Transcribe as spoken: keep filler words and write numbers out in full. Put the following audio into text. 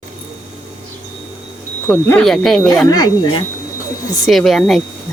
คุณผู้อยากได้แหวน ได้นี่นะ ซื้อแหวนให้